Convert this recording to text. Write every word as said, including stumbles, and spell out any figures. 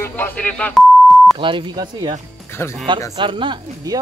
Fasilitas. Klarifikasi ya. Klarifikasi. Kar- karena dia.